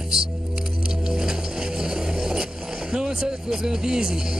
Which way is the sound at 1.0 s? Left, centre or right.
Right.